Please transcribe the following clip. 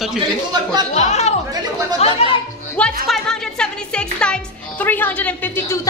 Wow! Galing mo. What's 576 times 352?